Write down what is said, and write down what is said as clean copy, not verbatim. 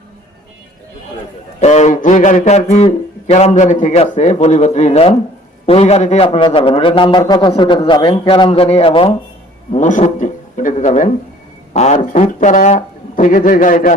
এই যে গাড়িটা আর কি কেরামজানি থেকে আসছে বলিভদ্র ইউনিয়ন, ওই গাড়িতেই আপনারা যাবেন। ওটার নাম্বার কত আছে ওটাতে যাবেন, কেরামজানি এবং মুসুদ্দি ওটাতে যাবেন। আর বুধপাড়া থেকে যে গাড়িটা